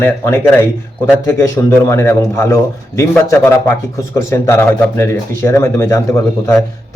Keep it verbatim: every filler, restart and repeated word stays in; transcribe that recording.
অনেকেরাই কোথা থেকে সুন্দর মানের এবং ভালো ডিম বাচ্চা করা পাখি খোঁজ করছেন, তারা হয়তো আপনার একটি শেয়ারের মাধ্যমে জানতে পারবে কোথায়।